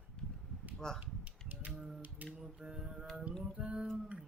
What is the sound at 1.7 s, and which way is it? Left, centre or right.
Speech, centre.